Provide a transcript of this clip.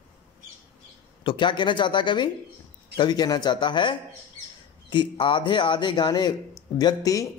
तो क्या कहना चाहता है कवि? कवि कहना चाहता है कि आधे आधे गाने व्यक्ति।